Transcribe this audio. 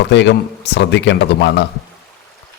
പ്രത്യേകം ശ്രദ്ധിക്കേണ്ടതുമാണ്.